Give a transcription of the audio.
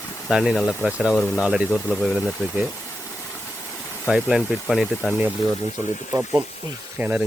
தண்ணி நல்லா ப்ரெஷராக ஒரு 4 அடி தூரத்தில் போய் விழுந்துட்டுருக்கு. Pipe line fit பண்ணிவிட்டு தண்ணி எப்படி வருதுன்னு சொல்லிட்டு பார்ப்போம். கிணறு.